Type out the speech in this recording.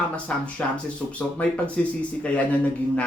Mama Sam Sham si Supsup, may pagsisisi kaya na naging